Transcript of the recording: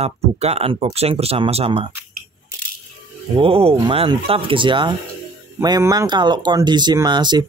Buka unboxing bersama-sama. Wow, mantap guys ya. Memang kalau kondisi masih